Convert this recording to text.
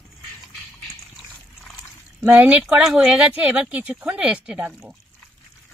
Marinate করা হয়ে গেছে, এবার কিছুক্ষণ রেস্টে রাখবো।